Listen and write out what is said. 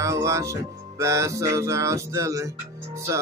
Watching, bad souls are all stealing. So.